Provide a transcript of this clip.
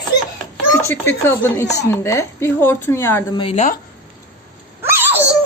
Küçük bir kabın içinde bir hortum yardımıyla.